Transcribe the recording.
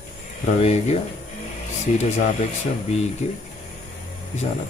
ප්‍රවේගය C ට සාපේක්ෂව B ගේ විශාලත්වය.